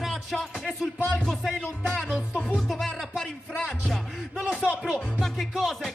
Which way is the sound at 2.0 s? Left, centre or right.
Centre.